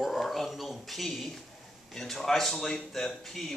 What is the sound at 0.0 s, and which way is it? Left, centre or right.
Speech, centre.